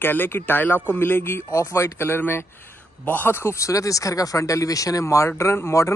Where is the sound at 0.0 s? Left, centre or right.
Left.